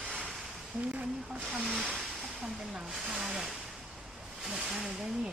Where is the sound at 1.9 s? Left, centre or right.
Centre.